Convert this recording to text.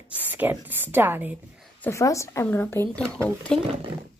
Let's get started. So first I'm gonna paint the whole thing.